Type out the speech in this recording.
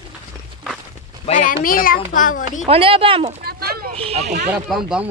Para mí la favorita. ¿Dónde vamos? A comprar pan, vamos.